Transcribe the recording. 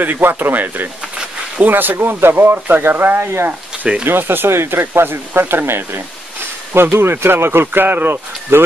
Di 4 metri. Una seconda porta carraia, sì, di uno spessore di quasi 4 metri. Quando uno entrava col carro doveva